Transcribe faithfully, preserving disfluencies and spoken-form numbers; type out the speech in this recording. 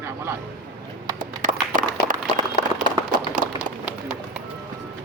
आम्हाला आहे.